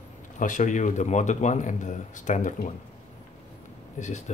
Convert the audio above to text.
I'll show you the modded one and the standard one. This is the